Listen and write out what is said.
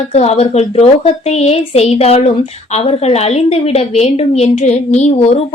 அவர்கள் துரோகத்தையே செய்தாலும் அவர்கள் அழிந்துவிட வேண்டும் என்று நீ ஒரு.